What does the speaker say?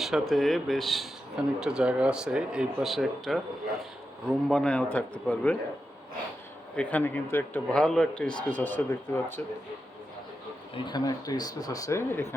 সাথে বেশ খানিকটা জায়গা আছে, এই পাশে একটা রুম বানায়ও থাকতে পারবে। এখানে কিন্তু একটা ভালো একটা স্পেস আছে, দেখতে পাচ্ছেন। এখানে একটা স্পেস আছে। এখানে।